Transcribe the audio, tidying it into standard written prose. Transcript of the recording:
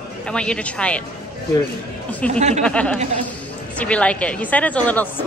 I want you to try it. Yes. See if you like it. He said it's a little